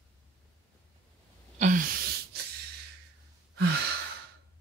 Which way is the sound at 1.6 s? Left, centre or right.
Right.